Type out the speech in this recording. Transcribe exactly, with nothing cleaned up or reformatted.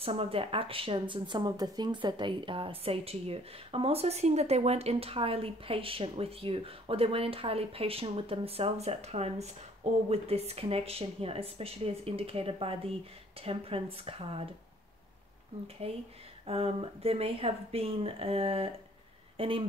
Some of their actions and some of the things that they uh, say to you. I'm also seeing that they weren't entirely patient with you, or they weren't entirely patient with themselves at times, or with this connection here, especially as indicated by the Temperance card. Okay, um, there may have been uh, an